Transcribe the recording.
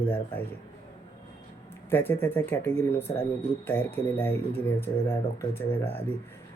पाहिजे. त्याच्या त्याच्या कॅटेगरीनुसार आम्ही ग्रुप तयार केलेला आहे. इंजिनियरच्या वेगळा, डॉक्टरच्या वेगळा आधी.